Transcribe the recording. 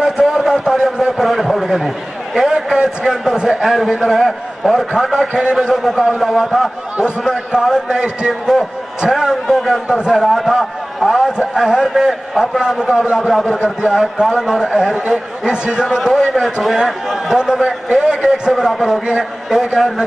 जोरदार तालियां बजाए पुराने फोड़ के लिए। एक कैच के अंदर से अहर विनर है और खाना खेड़ी में जो मुकाबला हुआ था उसमें कालन ने इस टीम को 6 अंकों के अंतर से हराया था। आज अहर ने अपना मुकाबला बराबर कर दिया है। कालन और अहर के इस सीजन में 2 ही मैच हुए हैं, दोनों में 1-1 से बराबर हो गए हैं। एक अहर।